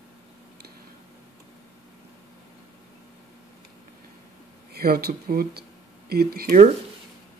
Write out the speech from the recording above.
You have to put it here.